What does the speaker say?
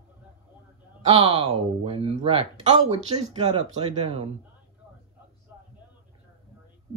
Oh, and wrecked. Oh, it just got upside down.